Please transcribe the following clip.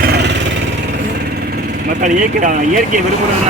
மக்கள் இயற்கையை விரும்புறதுனால.